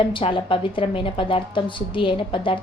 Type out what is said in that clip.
చాలా పవిత్రమైన పదార్థం, శుద్ధి అయిన పదార్థం.